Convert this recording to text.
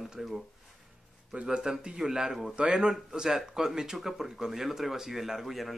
Lo traigo pues bastantillo largo. Todavía no, o sea, me choca porque cuando ya lo traigo así de largo ya no le